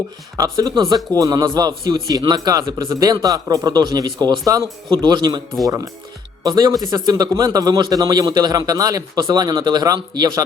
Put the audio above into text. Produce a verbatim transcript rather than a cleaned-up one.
Абсолютно законно назвав всі ці накази президента про продовження військового стану художніми творами. Ознайомитися з цим документом ви можете на моєму телеграм-каналі. Посилання на телеграм є в шапці.